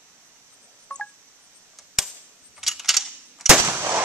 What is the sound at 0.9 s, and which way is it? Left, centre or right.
Telephone dialing, left.